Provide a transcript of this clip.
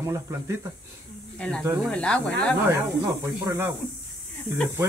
Las plantitas. En la luz, el agua, el agua. No, voy por el agua. Y después.